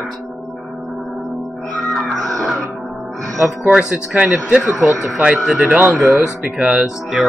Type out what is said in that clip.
Of course, it's kind of difficult to fight the Dodongos because there